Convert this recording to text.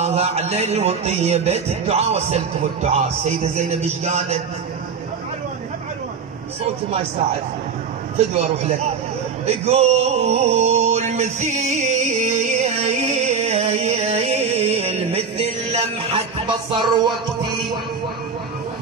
على الوطية. بيت الدعاء وسلكم الدعاء. السيدة زينب إيش قالت؟ صوتي ما يساعد، فدوى أروح لك. يقول مثل لمحة بصر وقتي.